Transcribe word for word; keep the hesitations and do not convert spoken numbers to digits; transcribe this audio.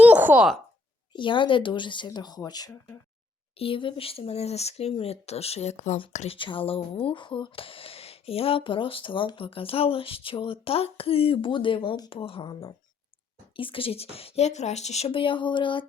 Ухо! Я не дуже сильно хочу. І вибачте мене за скримери, то що як вам кричала в вухо, я просто вам показала, що так і буде вам погано. І скажіть, як краще, щоб я говорила.